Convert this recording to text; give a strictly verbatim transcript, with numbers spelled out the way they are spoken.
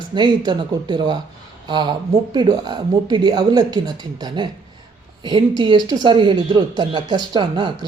ಸ್ನೇಹಿತನ ಕೊಟ್ಟಿರುವ ಆ ಮುಪ್ಪಿಡು ಮುಪ್ಪಿಡಿ ಅವಲಕ್ಕಿನ ತಿಂತಾನೆ. ಹೆಂಡತಿ ಎಷ್ಟು ಸಾರಿ ಹೇಳಿದರೂ ತನ್ನ ಕಷ್ಟನ.